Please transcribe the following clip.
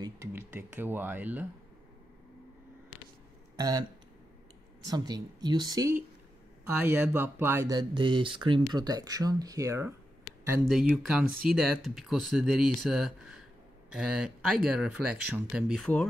It will take a while. Something you see, I have applied the screen protection here, and you can see that because there is a higher reflection than before.